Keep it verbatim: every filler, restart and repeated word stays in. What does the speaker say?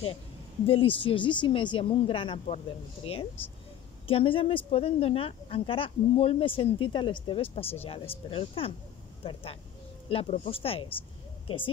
Deliciosíssimes i amb un gran aport de nutrients, que a més a més poden donar encara molt més sentit a les teves passejades per el camp. Per tant, la proposta és que sí,